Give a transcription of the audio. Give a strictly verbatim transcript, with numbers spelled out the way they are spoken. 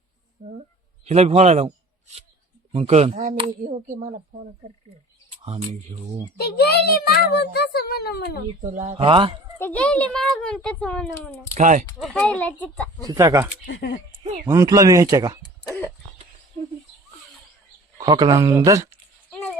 हिला बी फोडायला लावू मग कळ. आम्ही घेऊ की मला फोन करते. आम्ही घेऊ. ते गेली मागून तसं म्हणू म्हणू. मी तुला. हा. ते गेली मागून तसं म्हणू म्हणू. काय? खायला चिचा. सीता का? म्हणून तुला बी घ्यायच्या का खोकला नंतर?